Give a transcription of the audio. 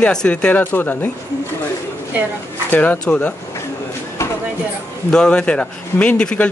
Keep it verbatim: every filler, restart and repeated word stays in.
आसतली तेरा चवदा न्हय? तेरा. तेरा चवदा, दोगांय तेरा. दोगांय तेरा. Main difficulty.